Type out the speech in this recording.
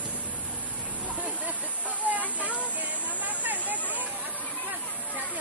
给妈妈看，给阿姨看。